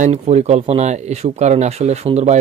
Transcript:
পরিকল্পনা এসব কারণে আসলে সুন্দরভাবে।